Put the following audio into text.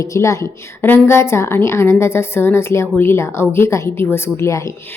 देखील आहे. रंगाचा आणि आनंदाचा सण असल्या होळीला अवघे काही दिवस उरले आहे.